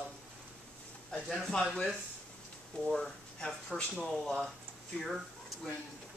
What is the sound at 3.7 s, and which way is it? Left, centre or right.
Speech, centre.